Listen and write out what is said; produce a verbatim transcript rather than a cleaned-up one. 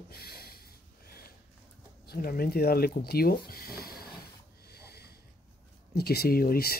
Solamente darle cultivo y que se vigorice.